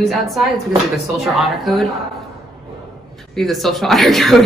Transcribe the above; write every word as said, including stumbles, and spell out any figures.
Outside, it's because of the social honor code. We have the social honor code.